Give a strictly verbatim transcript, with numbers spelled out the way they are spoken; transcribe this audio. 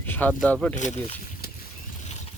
সার দেওয়ার পর ঢেকে দিয়েছি।